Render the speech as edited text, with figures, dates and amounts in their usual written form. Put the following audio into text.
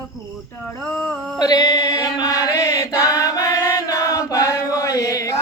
ઘૂંટડો રે. મારે ધાવણનો ભરવો એક.